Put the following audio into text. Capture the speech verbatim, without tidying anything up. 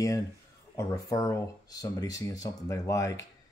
Again, a referral, somebody seeing something they like.